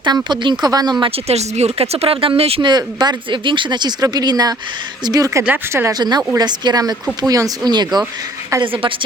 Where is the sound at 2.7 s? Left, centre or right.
Right.